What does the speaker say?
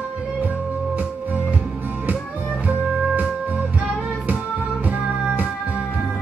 (no speech)